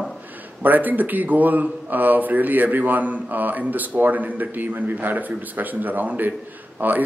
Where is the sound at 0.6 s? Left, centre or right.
Right.